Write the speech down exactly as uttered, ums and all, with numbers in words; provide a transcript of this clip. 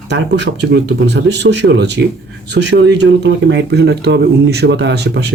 তারপর সবচেয়ে গুরুত্বপূর্ণ সাবজেক্ট সোশিওলজি। সোশিওলজির জন্য তোমাকে মেরিট পজিশন রাখতে হবে উনিশশো বা তার আশেপাশে।